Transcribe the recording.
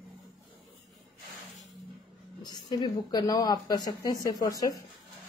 जिससे भी बुक करना हो आप कर सकते हैं, सिर्फ और सिर्फ।